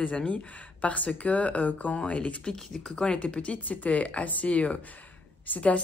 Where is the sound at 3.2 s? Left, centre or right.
Left.